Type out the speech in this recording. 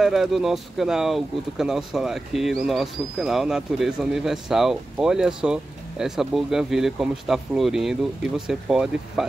Galera do nosso canal, Guto Canal Solar, aqui no nosso canal Natureza Universal. Olha só essa bougainvillea como está florindo e você pode